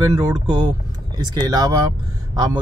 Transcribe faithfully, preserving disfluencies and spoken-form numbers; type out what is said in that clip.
Road को। इसके अलावा आप।